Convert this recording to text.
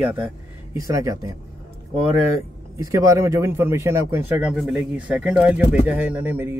आता है, इस तरह के आते हैं। और इसके बारे में जो भी इंफॉर्मेशन आपको इंस्टाग्राम पे मिलेगी। सेकंड ऑयल जो भेजा है इन्होंने मेरी।